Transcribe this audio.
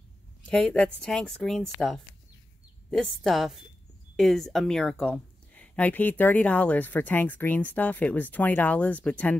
Okay, that's Tank's Greenstuff. This stuff is a miracle. Now, I paid $30 for Tank's Green Stuff. It was $20, but $10